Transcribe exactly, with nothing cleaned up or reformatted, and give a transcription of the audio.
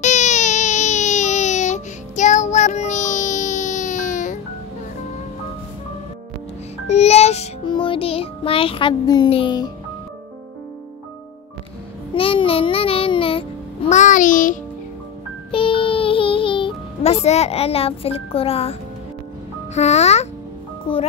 جورني. ليش مودي ما يحبني؟ نانا نانا نانا ماري. بس ألعب في الكرة. ها؟ كرة.